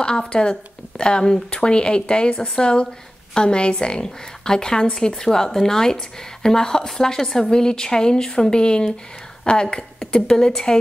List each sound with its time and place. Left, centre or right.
0.0 s a woman's voice: left